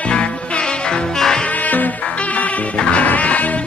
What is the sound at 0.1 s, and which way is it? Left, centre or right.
Music, left.